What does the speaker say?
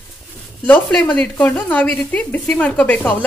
Low ಫ್ಲೇಮಲ್ಲಿ ಇಟ್ಕೊಂಡು ನಾವು ಈ ರೀತಿ ಬಿಸಿ ಮಾಡ್ಕೋಬೇಕು.